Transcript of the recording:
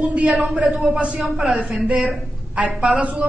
Un día el hombre tuvo pasión para defender a espada su